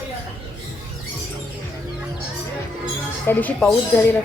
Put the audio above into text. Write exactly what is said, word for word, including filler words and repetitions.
त्या दिवशी पाऊस झालेला.